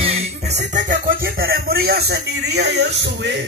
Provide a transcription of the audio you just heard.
Mbese itegeko ry'imbere muri yose ni iriya Yesu we.